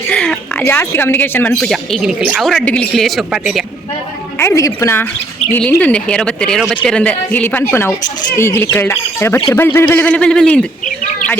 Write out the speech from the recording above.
ಜಾಸ್ತಿ ಕಮ್ಯುನಿಕೇಶನ್ ಮನ್ಪುಜ ಈ ಗಿಲಿಕ್ಲಿ ಅವ್ರ ಅಡ್ಡು ಗಿಲಿಕ್ಲಿ ಏಶೋಕ್ ಪಾತೇರಿಯ ಆಯ್ತು ಗಿಪ್ಪುನ ಗಿಲಿಂದುಂದೆ ಏರೋ ಬತ್ತೆರ್ ಏರೋ ಬತ್ತೆರಂದ ಗಿಳಿ ಪನ್ಪು ನಾವು ಈ ಗಿಲಿಕಳ್ಳ ಏರೋ ಬತ್ತೆರ್ ಬಲ್ ಬಲ್ ಬಲ್ ಬಲ್ ಬಲ್ ಬಲ್ ಇಂದು. ಅಡಿ.